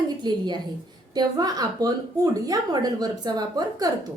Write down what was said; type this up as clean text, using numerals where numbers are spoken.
सांगितलेली आहे, तेव्हा आपण वुड या मॉडल वर्बचा वापर करतो.